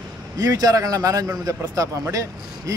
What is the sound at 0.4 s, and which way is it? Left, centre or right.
A man's voice, right.